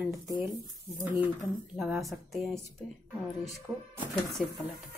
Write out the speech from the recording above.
तेल वही लगा सकते हैं इस पे और इसको फिर से पलट दें।